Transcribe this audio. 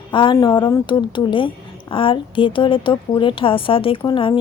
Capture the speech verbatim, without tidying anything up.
আর নরম তুলতুলে, আর ভেতরে তো পুরে ঠাসা। দেখুন, আমি।